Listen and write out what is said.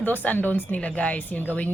Do's and don'ts nila, guys. Yung gawin.